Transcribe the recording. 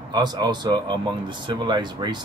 Us also among the civilized races.